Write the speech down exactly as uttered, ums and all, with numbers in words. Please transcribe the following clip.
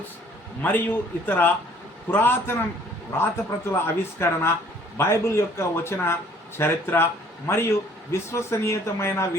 మరియు ఇతర పురాతన వ్రాతప్రతుల ఆవిష్కరణ బైబిల్ యొక్క వచన చరిత్ర మరియు విశ్వసనీయతమైన.